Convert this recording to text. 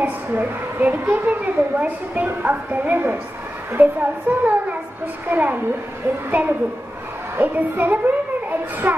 Festival dedicated to the worshipping of the rivers. It is also known as Pushkaralu in Telugu. It is celebrated at